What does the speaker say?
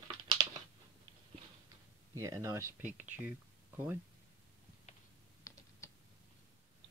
You get a nice Pikachu coin.